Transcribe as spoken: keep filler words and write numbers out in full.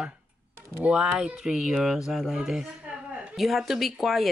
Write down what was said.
Why three euros are like this? You have to be quiet.